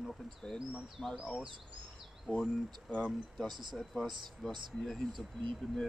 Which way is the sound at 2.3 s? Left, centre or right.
Left.